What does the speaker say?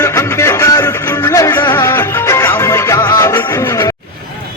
அம்பேத்கர் புள்ளடா, நாம யாருக்கும்.